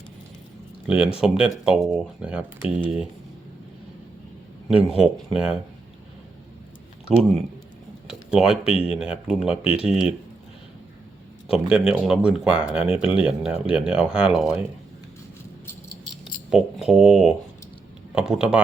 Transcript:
เหรียญสมเด็จโตนะครับ ปี16นะรุ่น100 ปีนะครับ รุ่น100 ปีที่ สมเด็จเนี่ยองค์ละหมื่นกว่านะนี่เป็นเหรียญนะเหรียญเนี่ยเอา500ปกโพ พระพุทธบาท